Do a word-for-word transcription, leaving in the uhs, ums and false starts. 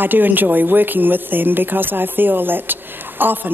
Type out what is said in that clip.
I do enjoy working with them because I feel that often.